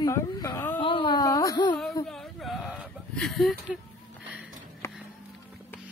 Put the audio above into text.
Hola.